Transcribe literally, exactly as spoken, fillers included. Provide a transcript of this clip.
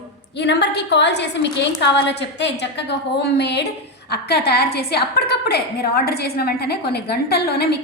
ఈ నెంబర్కి కాల్ చేసి మీకు ఏం కావాలో చెప్తే చక్కగా హోమ్ మేడ్ అక్క తయారు చేసి అప్పటికప్పుడే మీరు ఆర్డర్ చేసిన వెంటనే కొన్ని గంటల్లోనే మీకు.